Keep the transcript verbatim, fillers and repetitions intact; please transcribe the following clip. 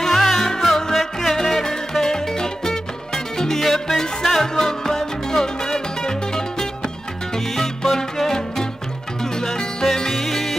Dejado de quererte, ni he pensado abandonarte. ¿Y por qué dudas de mí?